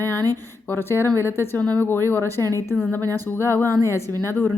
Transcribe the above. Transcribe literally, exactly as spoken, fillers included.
ഞാൻ കുറച്ച് നേരം വെയിലത്ത് വെച്ച് വന്നപ്പോൾ കോഴി കുറച്ച് എണീറ്റ് നിന്നപ്പോൾ ഞാൻ സുഖമാവുകയെന്ന് വിചാരിച്ചു. പിന്നെ അത്.